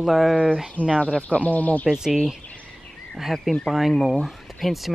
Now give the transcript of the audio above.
Although now that I've got more and more busy, I have been buying more. The